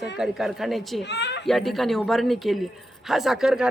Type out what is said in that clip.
सहकारी कारखान्याची या ठिकाणी उभारणी केली. हा साखर.